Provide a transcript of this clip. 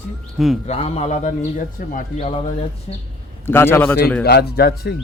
Drum আলাদা নিয়ে যাচ্ছে, মাটি আলাদা যাচ্ছে, গাছ আলাদা চলে যাচ্ছে। গাছ যাচ্ছে।